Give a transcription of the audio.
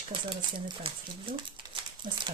Зараз я не так зроблю. Ось так.